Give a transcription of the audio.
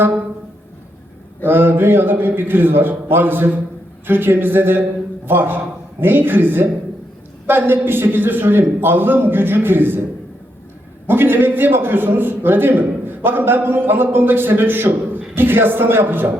Dünyada büyük bir kriz var. Maalesef Türkiye'mizde de var. Neyin krizi? Ben net bir şekilde söyleyeyim. Alım gücü krizi. Bugün emekliye bakıyorsunuz, öyle değil mi? Bakın ben bunu anlatmamdaki sebep şu. Bir kıyaslama yapacağım.